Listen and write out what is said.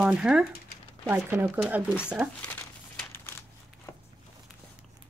On Her by Kanoko Egusa.